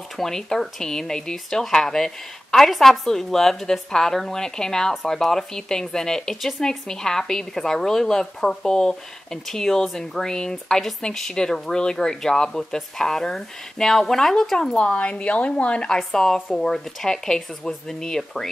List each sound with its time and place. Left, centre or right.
0.2 s speech: centre
14.8 s a woman's voice: left
16.0 s speech: centre